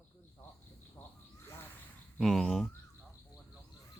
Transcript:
ขึ้นเสาะเสาะลาก อืม เสาะโคนล้มเลย